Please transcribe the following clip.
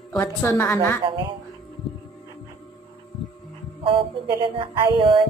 Watson na ana. Vitamins. Oh, pwede rin na iron.